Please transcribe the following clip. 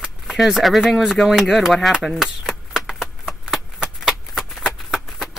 Because everything was going good. What happened?